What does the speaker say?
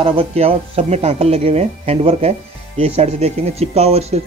सारा वर्क किया हुआ, सब में टांकल लगे हुए हैं, हैंडवर्क है। ये इस साइड से देखेंगे चिपका हुआ।